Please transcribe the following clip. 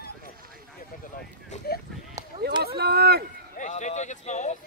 Eros lang! Hey, stellt euch jetzt mal auf.